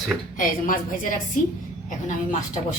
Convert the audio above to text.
হ্যাঁ, এই যে মাছ ভেজে রাখছি, এখন আমি মাছটা বসে।